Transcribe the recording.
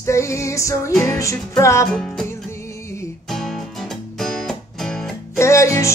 Stay, so you should probably leave. Yeah, you